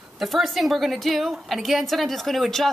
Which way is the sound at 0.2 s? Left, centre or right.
Centre.